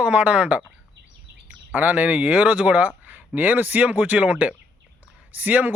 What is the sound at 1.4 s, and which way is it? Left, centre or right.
Speech, right.